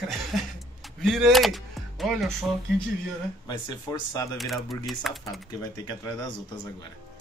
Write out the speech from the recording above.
Virei! Olha só, quem diria, né? Vai ser forçado a virar burguês safado, porque vai ter que ir atrás das outras agora.